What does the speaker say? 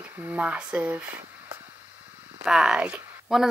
Massive bag. One of